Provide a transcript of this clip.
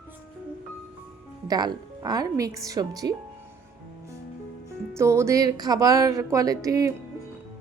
ডাল আর মিক্স সবজি। তো ওদের খাবার কোয়ালিটি।